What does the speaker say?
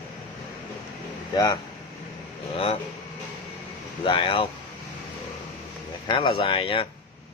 Chưa? Đó. Dài không? Khá là dài nha.